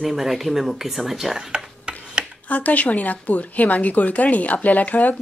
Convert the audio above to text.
मराठी में मुख्य समाचार. आकाशवाणी नागपूर, हेमांगी कुलकर्णी आपल्याला ठळक.